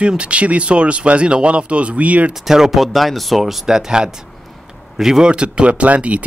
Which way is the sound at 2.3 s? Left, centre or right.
Centre.